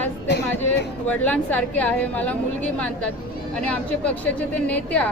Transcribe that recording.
आज ते माझे वडिलांसारखे आहे, मला मुलगी मानतात आणि आमचे पक्षाचे ते नेते.